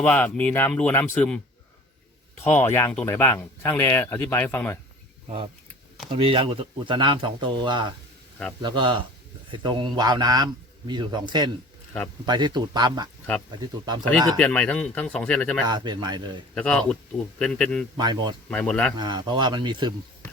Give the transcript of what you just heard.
ว่ามีน้ำรั่วน้ำซึม ท่อยางตรงไหนบ้าง ช่างแลอธิบายให้ฟังหน่อย ครับมันมียางอุดน้ำสองตัว ครับ แล้วก็ไอ้ตรงวาล์วน้ำมีอยู่สองเส้น ครับ มันไปที่ตูดปั๊มอ่ะ ครับ ไปที่ตูดปั๊ม อันนี้คือเปลี่ยนใหม่ทั้งสองเส้นแล้วใช่ไหม เปลี่ยนใหม่เลย แล้วก็อุดเป็น ใหม่หมด ใหม่หมดแล้ว เพราะว่ามันมีซึม